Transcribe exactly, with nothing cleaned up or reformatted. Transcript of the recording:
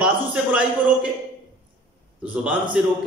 बाजू से बुराई को रोके, तो जुबान से रोके।